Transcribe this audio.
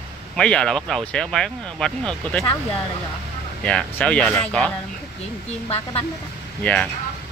Mấy giờ là bắt đầu sẽ bán bánh cô Tí? 6 giờ là dọn. Dạ, 6 giờ là có. Là thức dậy mình chiên ba cái bánh đó. Dạ.